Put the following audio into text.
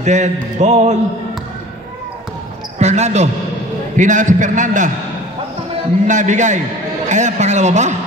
Dead ball. Fernando. Hinanap si Fernanda. Nabigay. Ayan, pangalawa ba?